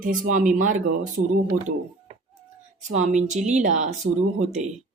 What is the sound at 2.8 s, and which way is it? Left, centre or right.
A woman's voice, right.